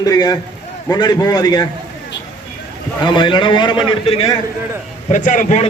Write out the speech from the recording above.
வந்துருங்க, முன்னாடி போகாதீங்க. ஆமா, இல்லைன்னா ஓரமா நிறுத்துருங்க. பிரச்சாரம் போன.